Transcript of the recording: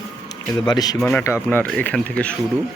এই যে বাড়ির সীমানাটা আপনার এখান থেকে শুরু।